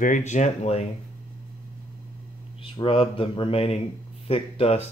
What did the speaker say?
Very gently, just rub the remaining thick dust